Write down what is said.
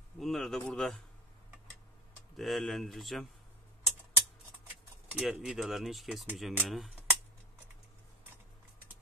Bunları da burada değerlendireceğim. Diğer vidalarını hiç kesmeyeceğim yani.